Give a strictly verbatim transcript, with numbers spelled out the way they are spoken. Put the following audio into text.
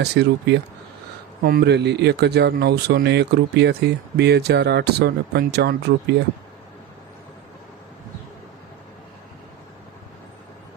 એંસી રૂપિયા. અમરેલી એક હજાર નવસો ને એક રૂપિયાથી બે હજાર આઠસો ને પંચાવન રૂપિયા.